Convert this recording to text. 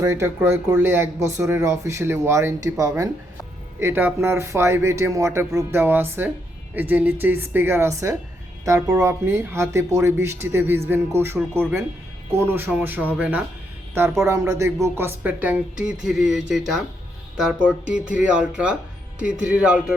এটা ক্রয় করলে এক বছরের অফিসিয়ালি ওয়ারেন্টি পাবেন। এটা আপনার 5 ATM waterproof দেওয়া আছে। এই যে নিচে স্পিকার আছে। তারপরও আপনি হাতে পরে বৃষ্টিতে ভিজবেন, গোসল করবেন, কোনো সমস্যা হবে না। তারপর আমরা দেখব কসপেট ট্যাঙ্ক T3 যেটা, তারপর T3 ultra, T3 ultra.